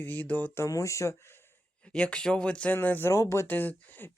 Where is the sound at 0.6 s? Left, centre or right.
Left.